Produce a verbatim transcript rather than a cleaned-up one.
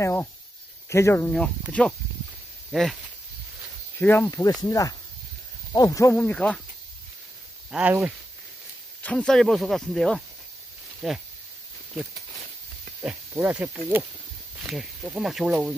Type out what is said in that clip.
계절은요. 그쵸? 예. 저희 한번 보겠습니다. 어우, 저거 뭡니까? 아, 여기 참쌀이 버섯 같은데요. 예. 이렇게, 예, 보라색 보고, 이렇게 조그맣게 올라오고.